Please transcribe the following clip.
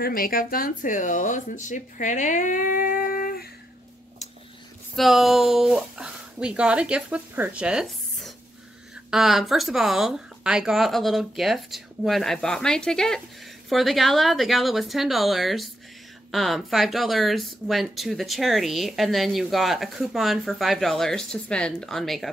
Her makeup done too. Isn't she pretty? So we got a gift with purchase. First of all, I got a little gift when I bought my ticket for the gala. The gala was $10. $5 went to the charity, and then you got a coupon for $5 to spend on makeup.